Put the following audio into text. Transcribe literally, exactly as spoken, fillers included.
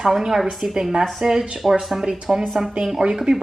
Telling you I received a message or somebody told me something, or you could be